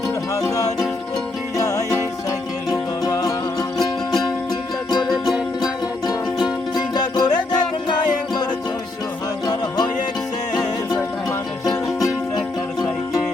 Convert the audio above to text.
হাজার স্ট্রোক দিয়া এই সাইকেল গড়া। চিন্তা করে দেখ না একবার, চিন্তা করে দেখ না একবার, 600,000 হয় এক্সেল, মানুষের তিন চাকার সাইকেল।